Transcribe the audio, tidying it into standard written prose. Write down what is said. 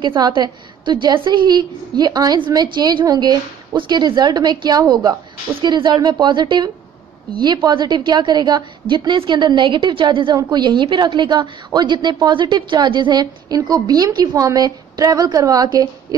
के साथ है। तो जैसे ही ये आयंस में चेंज होंगे उसके रिजल्ट में क्या होगा, उसके रिजल्ट में पॉजिटिव, ये पॉजिटिव क्या करेगा, जितने इसके अंदर नेगेटिव चार्जेस हैं उनको यहीं पे रख लेगा और जितने पॉजिटिव चार्जेस हैं इनको बीम की फॉर्म में ट्रेवल करवा के।